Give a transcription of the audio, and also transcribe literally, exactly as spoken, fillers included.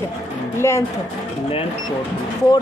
Length. Length four. Four.